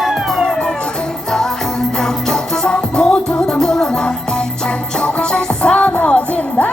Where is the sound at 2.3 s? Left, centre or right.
Centre.